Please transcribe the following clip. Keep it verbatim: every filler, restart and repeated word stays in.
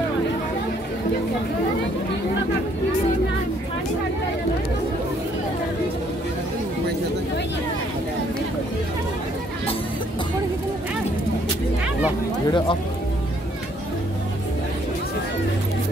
ल video of.